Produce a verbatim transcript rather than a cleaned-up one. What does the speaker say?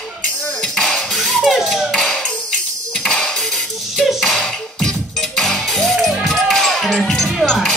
Шиш. Шиш. Красиво.